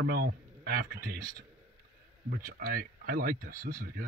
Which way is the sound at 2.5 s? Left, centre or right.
Right.